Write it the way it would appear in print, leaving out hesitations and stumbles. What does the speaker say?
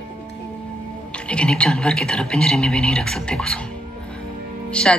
लेकिन एक जानवर की तरह पिंजरे में भी नहीं रख सकते कुसुम। शायद।